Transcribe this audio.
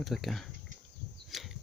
Таке.